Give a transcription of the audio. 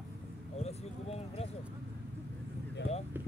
Ahora sí ocupamos el brazo. ¿Ya?